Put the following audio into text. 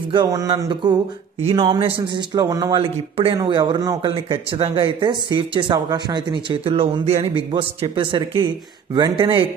గా ఉన్నందుకు ఈ నామినేషన్స్ లిస్ట్లో ఉన్న వాళ్ళకి ఇప్పుడే నువ్వు ఎవరినో ఒకరిని ఖచ్చితంగా అయితే సేవ్ చేసే అవకాశం అయితే నీ చేతుల్లో ఉంది అని బిగ్ బాస్ చెప్పేసరికి వెంటనే.